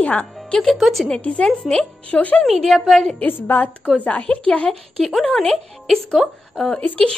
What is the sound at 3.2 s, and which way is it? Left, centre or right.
Speech, left.